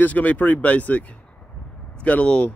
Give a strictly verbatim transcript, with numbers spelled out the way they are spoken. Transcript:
It's gonna be pretty basic. It's got a little